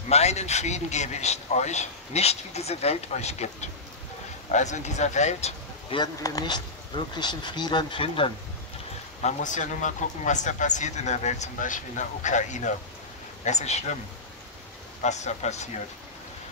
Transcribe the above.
Meinen Frieden gebe ich euch, nicht wie diese Welt euch gibt. Also in dieser Welt werden wir nicht wirklichen Frieden finden. Man muss ja nur mal gucken, was da passiert in der Welt, zum Beispiel in der Ukraine. Es ist schlimm, was da passiert.